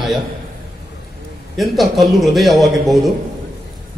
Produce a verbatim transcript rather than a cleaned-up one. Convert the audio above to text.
ನ್ಯಾಯ? ಎಂಥ ಕಲ್ಲು ಹೃದಯವಾಗಿರಬಹುದು.